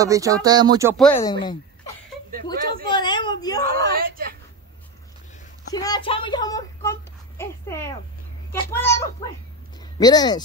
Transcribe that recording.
Bicho, ustedes mucho pueden, men. Mucho podemos, Dios. Si no la echamos, ya somos con, ¿qué podemos, pues? Mire,